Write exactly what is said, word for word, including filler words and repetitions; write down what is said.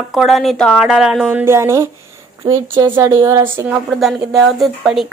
కూడా నీతో ఆడాలని ఉంది అని ట్వీట్ చేశాడు యువరాజ్ సింగ్. అప్పుడు దానికి దేవదత్ పడిక్కల్.